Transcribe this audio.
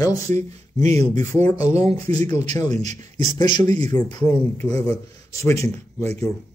Healthy meal before a long physical challenge, especially if you're prone to have a sweating, like your